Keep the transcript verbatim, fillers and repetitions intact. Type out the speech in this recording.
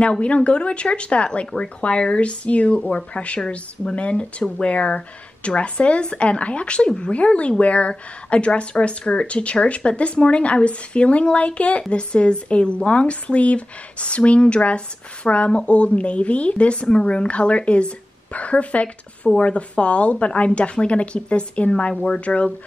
Now, we don't go to a church that like requires you or pressures women to wear dresses, and I actually rarely wear a dress or a skirt to church, but this morning I was feeling like it. This is a long sleeve swing dress from Old Navy. This maroon color is perfect for the fall, but I'm definitely gonna keep this in my wardrobe.